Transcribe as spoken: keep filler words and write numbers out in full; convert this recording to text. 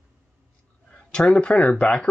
Turn the printer back